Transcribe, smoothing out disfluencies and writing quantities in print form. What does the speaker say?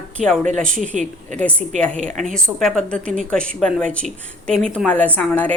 नक्की आवडेल अशी ही रेसिपी आहे आणि ही सोप्या पद्धतीने कशी बनवायची ते मी तुम्हाला सांगणार आहे.